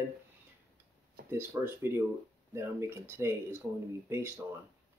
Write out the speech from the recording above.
This first video that I'm making today is going to be based on.